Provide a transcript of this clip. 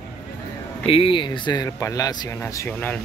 Y este es el Palacio Nacional.